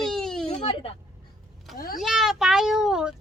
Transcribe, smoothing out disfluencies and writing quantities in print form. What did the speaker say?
두 마리다. 야, 바유.